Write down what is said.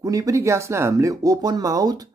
कुनै पनि ग्यासलाई हामीले ओपन माउथ।